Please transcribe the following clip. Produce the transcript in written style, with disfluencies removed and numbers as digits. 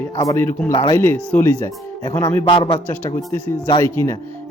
আবার এরকম লড়াইলে চলে যায়। এখন আমি বারবার চেষ্টা করতেছি যাই কিনা।